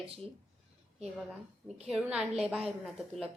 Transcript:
हे बघा, मी खेळून आणलंय बाहेरून आता तुला.